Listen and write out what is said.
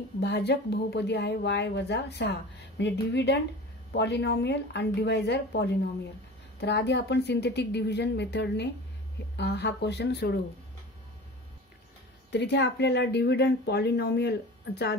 भाजक बहुपदी आहे वाय वजा 6, म्हणजे डिव्हिडंड पॉलिनॉमियल आणि डिव्हायझर पॉलिनॉमियल. तर आधी आपण सिंथेटिक डिव्हिजन मेथडने हा क्वेश्चन सोडवू. तर इथे आपल्याला डिव्हिडंड पॉलिनॉमियलचा